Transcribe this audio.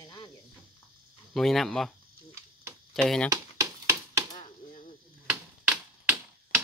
บ่มีน้ำบ่ เจ้าเฮ็ดหยัง? ล้างหยัง